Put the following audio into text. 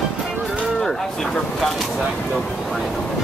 Actually, perfect timing, because I can go.